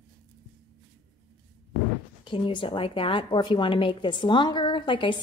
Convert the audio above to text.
You can use it like that, or if you want to make this longer, like I